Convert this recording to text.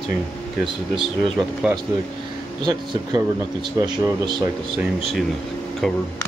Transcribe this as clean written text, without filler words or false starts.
Okay, so this is about the plastic. Just like the tip cover, nothing special, just like the same you see in the cover.